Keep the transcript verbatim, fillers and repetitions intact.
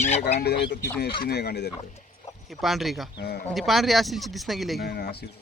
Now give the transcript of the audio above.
एक अंडे झाले तर तिथे तीन एक अंडे झाले. ही पांढरी का? हा. ती पांढरी असेलची दिसना गेली की. नाही ना, अशीच.